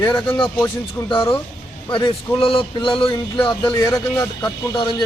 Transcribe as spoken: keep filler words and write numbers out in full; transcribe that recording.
ఏ రకంగా పోషించుకుంటారు? మరి స్కూళ్ళలో పిల్లలు ఇంట్లో అద్దెలు ఏ రకంగా కట్టుకుంటారని.